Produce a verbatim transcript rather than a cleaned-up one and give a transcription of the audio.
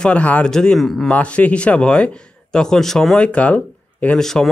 হার যদি মাসে হিসাব হয় তখন সময়কাল, এখানে সময়।